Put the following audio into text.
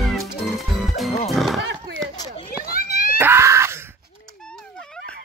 Kako je to?